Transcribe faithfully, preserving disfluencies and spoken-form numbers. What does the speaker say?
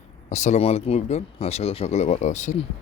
আসসালামু আলাইকুম এভরিওয়ান, আশা করি সকলে ভালো আছেন।